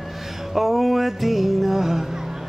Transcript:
Oh, Adina.